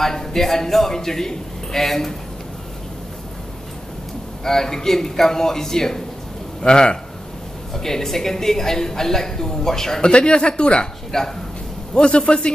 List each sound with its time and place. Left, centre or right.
0.0 s a man's voice: centre
4.5 s a man's voice: centre
7.7 s a man's voice: centre
10.0 s speech: left
11.1 s speech: centre
11.9 s a man's voice: left